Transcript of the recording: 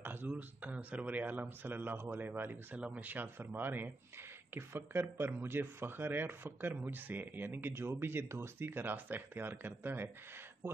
हज़ूर सरवर आलम सल्लल्लाहु अलैहि वसल्लम इरशाद फरमा रहे हैं कि फ़क़र पर मुझे फ़ख़र है और फ़क़र मुझसे है, यानी कि जो भी ये दोस्ती का रास्ता इख्तियार करता है वो।